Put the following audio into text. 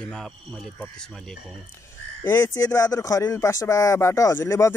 मैले बप्तिस्मा लिएको हुँ। ए, चेतबहादुर खरेल पास्टरबाट हजुरले।